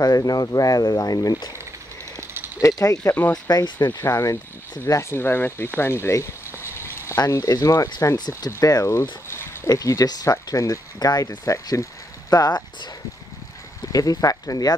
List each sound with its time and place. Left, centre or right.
0.0 s speech: left
2.1 s a sound: right
3.0 s speech: left
3.4 s speech: left
4.1 s speech: left
5.1 s speech: left
5.8 s a sound: left
7.2 s speech: left
9.7 s speech: left
12.3 s speech: left
13.9 s speech: left